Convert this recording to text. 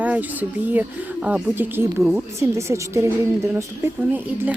В собі будь-який бруд, 74 гривні 90 копійок. Вони і для